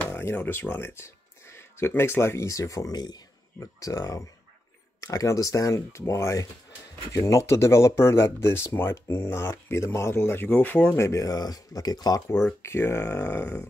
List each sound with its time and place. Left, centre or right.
0.1 s a sound: left
0.4 s speech: left
3.5 s speech: left
11.0 s speech: left
12.6 s speech: left